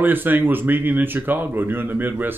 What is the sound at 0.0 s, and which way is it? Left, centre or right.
Speech, right.